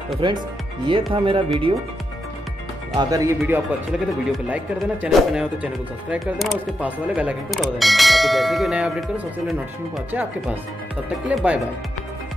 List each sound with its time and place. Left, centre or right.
0.2 s speech: right
3.0 s speech: centre